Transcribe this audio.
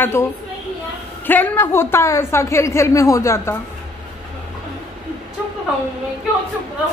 तो खेल में होता है ऐसा, खेल खेल में हो जाता। चुप रहूं मैं, क्यों चुप रहूं?